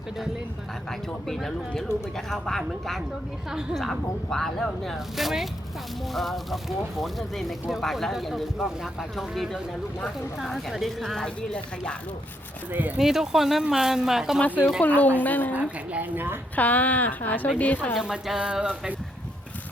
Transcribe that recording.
ไปเดินเล่นก่อน ไปไปโชคดีนะลูกเดี๋ยวลูกก็จะเข้าบ้านเหมือนกัน โชคดีค่ะ 3 โมงกว่าแล้วเนี่ย ใช่ไหม3 โมง เออก็กลัวฝนนะสิไม่กลัวไปแล้วอย่าลืมกล้องนะไปโชคดีด้วยนะลูกนะ ขอบคุณค่ะสวัสดีค่ะ ไหลดีเลยขยะลูก นี่ทุกคนถ้ามาก็มาซื้อคุณลุงได้นะ แข็งแรงนะ ค่ะ ค่ะโชคดีค่ะ จะมาเจอเป็น